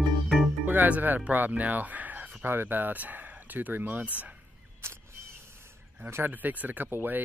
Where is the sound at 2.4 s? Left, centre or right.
Right.